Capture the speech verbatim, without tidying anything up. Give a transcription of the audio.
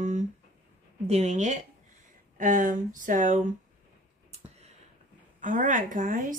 Doing it. Um, so, all right, guys.